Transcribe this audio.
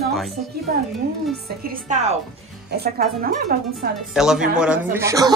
Nossa, que bagunça. Cristal, essa casa não é bagunçada assim, tá? Ela veio morar no lixão.